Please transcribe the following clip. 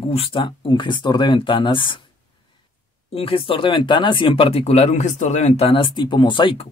Gusta un gestor de ventanas. Un gestor de ventanas y en particular un gestor de ventanas tipo mosaico.